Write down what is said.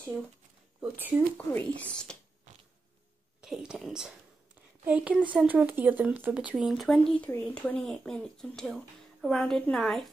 To your two greased cake tins. Bake in the centre of the oven for between 23 and 28 minutes until a rounded knife.